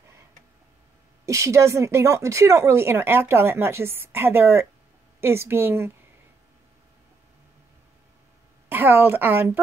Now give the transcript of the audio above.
She doesn't, the two don't really interact all that much as Heather is being held on.